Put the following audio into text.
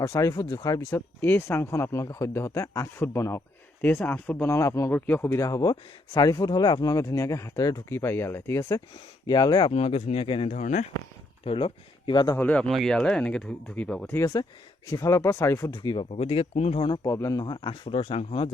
আৰু 4 ফুট জোখাৰ পিছত এই চাংখন আপোনালোকে সদ্যহতে 8 ফুট বনাওক, ঠিক আছে। 8 ফুট বনালে আপোনালোকৰ কিয় সুবিধা হ'ব? 4 ফুট হ'লে আপোনালোকে ধুনীয়াকৈ হাতেৰে ঢুকি পায় ইয়ালৈ, ঠিক আছে। ইয়ালৈ আপোনালোকে ধুনীয়াকৈ এনেধৰণে ধৰি লওক কিবা এটা হ'লেও আপোনালোকে ইয়ালৈ এনেকৈ ঢুকি পাব, ঠিক আছে। সিফালৰ পৰা 4 ফুট ঢুকি পাব, গতিকে কোনো ধৰণৰ প্ৰব্লেম নহয় 8 ফুটৰ চাংখনত।